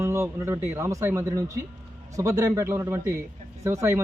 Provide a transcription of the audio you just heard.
ఉన్నటువంటి రామసాయి మందిరం నుంచి సుభద్రాంపేటలో ఉన్నటువంటి శివసాయి.